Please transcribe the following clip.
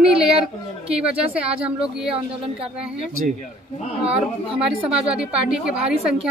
Layer की वजह से आज हम लोग ये आंदोलन कर रहे हैं जी। और हमारी समाजवादी पार्टी की भारी संख्या।